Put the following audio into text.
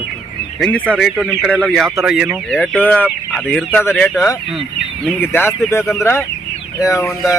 ಹೆಂಗೆ sir rate ನಿಮ್ಮ ಕಡೆ ಎಲ್ಲ ಯಾವ ಥರ ಏನು? ರೇಟು ಅದು ಇರ್ತದ ರೇಟು. ನಿಮ್ಗೆ ಜಾಸ್ತಿ ಬೇಕಂದ್ರೆ ಒಂದು.